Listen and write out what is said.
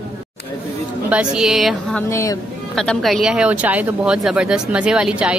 बस ये हमने ख़त्म कर लिया है और चाय तो बहुत ज़बरदस्त मज़े वाली चाय।